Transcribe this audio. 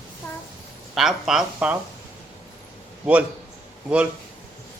पाव पाव पाव. बोल बोल.